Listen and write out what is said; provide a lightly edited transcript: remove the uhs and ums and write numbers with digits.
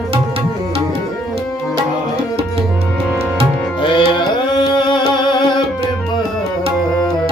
ऐ।